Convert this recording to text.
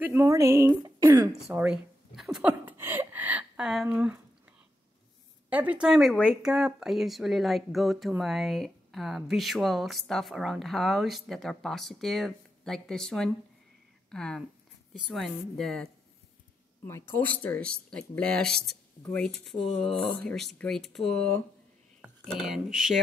Good morning. Sorry. Every time I wake up, I usually like go to my visual stuff around the house that are positive, like this one. This one, my coasters, like blessed, grateful, here's grateful, and share.